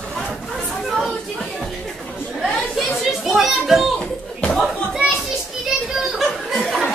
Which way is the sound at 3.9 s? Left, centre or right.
Centre.